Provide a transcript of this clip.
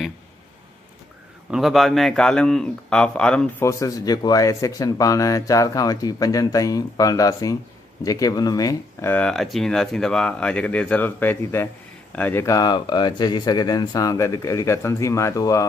ان کان بعد ۾ calling of armed forces جيڪو آهي سيڪشن پاڻ 4 کان وٺي 5 تائين پڙهنداسين، جيڪي به ان ۾ اچي وينداسين ته جيڪڏهن ضرورت پئي ٿي ته جيڪا چئجي سگهي ته ان سان گڏ اهڙي ڪا تنظيم آهي ته اها.